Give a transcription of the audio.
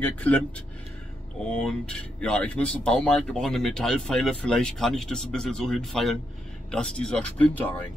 Geklemmt. Und ja, ich muss zum Baumarkt, wir brauchen eine Metallfeile. Vielleicht kann ich das ein bisschen so hinfeilen, dass dieser Splinter rein.